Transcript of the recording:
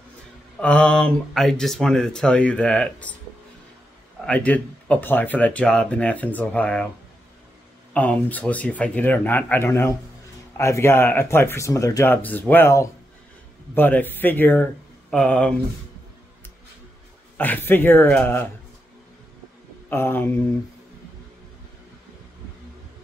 I just wanted to tell you that I did apply for that job in Athens, Ohio. So we'll see if I get it or not. I don't know. I applied for some other jobs as well, but I figure,